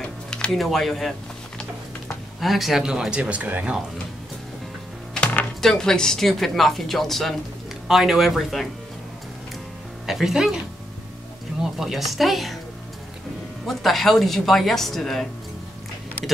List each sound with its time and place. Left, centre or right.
0.0 s music: centre
2.4 s speech: centre
5.1 s music: centre
5.6 s speech: centre
10.0 s speech: centre
11.6 s speech: centre
13.7 s speech: centre